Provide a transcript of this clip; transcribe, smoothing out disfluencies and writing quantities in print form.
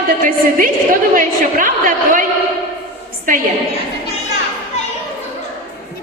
Той сидить, хто думає, що правда, той встає.